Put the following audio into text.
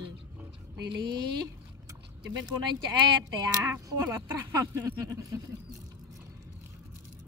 លីលីចាំមានកូនឯងឆ្អែតតែពោះលត្រង់។